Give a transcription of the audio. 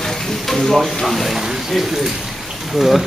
Voilà.